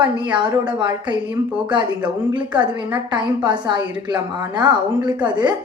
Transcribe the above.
பண்ணி யாரோட வாழ்க்கையிலையும் போகாதீங்க. உங்களுக்கு அது வேணா டைம் பாஸ் ஆகிருக்கலாம், ஆனால் அவங்களுக்கு அது